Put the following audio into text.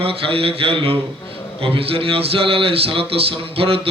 খাইয়া গেল। কবে জানি আজরাইল আলাইহিস সালাতু ওয়াসসালাম ঘরের।